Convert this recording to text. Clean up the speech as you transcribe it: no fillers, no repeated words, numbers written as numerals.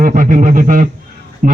पाठिंबा देतात.